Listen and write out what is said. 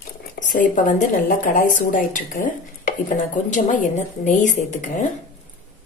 So இப்போ வந்து நல்லா கடாய் சூடாயிட்டுருக்கு. இப்போ நான் கொஞ்சமாக எண்ணெய் நெய் சேர்த்துக்கிறேன்.